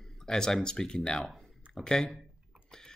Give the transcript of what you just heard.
as I'm speaking now. Okay?